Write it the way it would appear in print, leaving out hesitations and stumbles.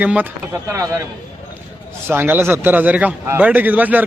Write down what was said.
किंमत? 70,000 आहे भाऊ. सांगायला 70,000 का? बैठकीत बसल्यावर.